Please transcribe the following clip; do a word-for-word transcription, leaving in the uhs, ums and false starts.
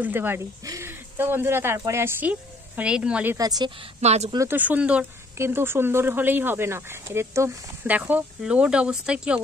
তুলতে পারি। তো বন্ধুরা, তারপরে আসি রেড মলির কাছে। মাছগুলো তো সুন্দর, কিন্তু সুন্দর হলেই হবে না, এদের তো দেখো লোড অবস্থায় কি।